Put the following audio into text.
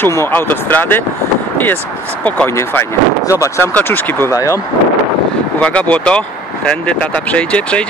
Szumu autostrady i jest spokojnie, fajnie. Zobacz, tam kaczuszki pływają. Uwaga, błoto. Tędy tata przejdzie, przejdzie.